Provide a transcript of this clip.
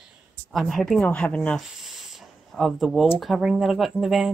I'm hoping I'll have enough of the wall covering that I got in the van.